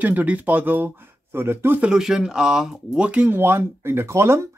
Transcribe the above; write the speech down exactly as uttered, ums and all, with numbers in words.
To this puzzle. So the two solutions are working one in the column.